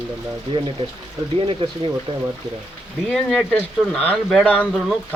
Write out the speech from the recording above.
DNA test, DNA test ನೀವು ಒತ್ತಾಯ ಮಾಡ್ತೀರಾ? DNA test ನಾನು ಬೇಡ ಅಂದ್ರೂ.